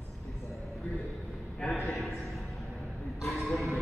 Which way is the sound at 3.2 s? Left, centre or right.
Centre.